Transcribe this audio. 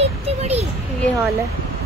इतनी बड़ी ये हॉल है।